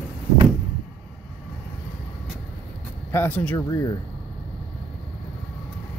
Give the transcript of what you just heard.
Passenger rear.